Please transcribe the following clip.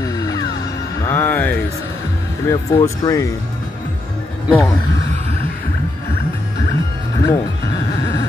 Nice. Give me a full screen. Come on. Come on.